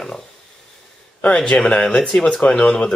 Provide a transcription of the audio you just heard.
Alright, Gemini, let's see what's going on with the